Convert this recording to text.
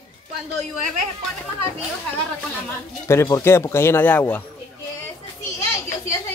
Cuando llueve se pone más arriba, se agarra con la mano. ¿Pero y por qué? Porque es llena de agua. Es que ese sí, yo sí ese.